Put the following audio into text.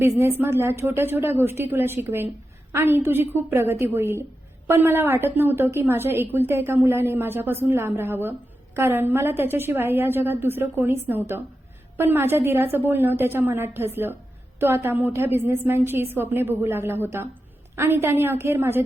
बिझनेसमधल्या छोट्या छोट्या गोष्टी तुला शिकवेन आणि तुझी खूप प्रगती होईल. पण मला वाटत नव्हतं की माझ्या एकुलत्या एका मुलाने माझ्यापासून लांब राहावं, कारण मला त्याच्याशिवाय या जगात दुसरं कोणीच नव्हतं. पण माझ्या दिराचं बोलणं त्याच्या मनात ठसलं. तो आता मोठ्या बिझनेसमॅनची स्वप्ने बघू लागला होता आणि त्याने अखेर माझ्या